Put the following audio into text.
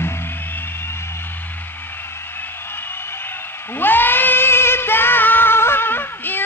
Way down.